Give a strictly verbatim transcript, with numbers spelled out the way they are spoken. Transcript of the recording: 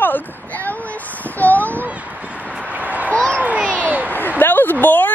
That was so boring. That was boring.